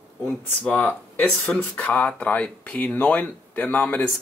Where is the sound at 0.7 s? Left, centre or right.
Centre.